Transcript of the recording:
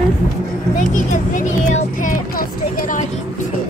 Making a video, posting it on YouTube.